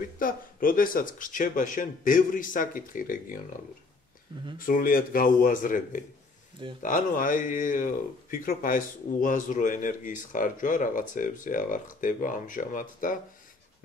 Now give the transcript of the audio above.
და როდესაც გრჩება შენ ბევრი საკითხი რეგიონალური. სრულიად გაუაზრებელი. და ანუ აი ვფიქრობ, აი ეს უაზრო ენერგიის ხარჯვა რაღაცეებზე აღარ ხდება ამჟამად და.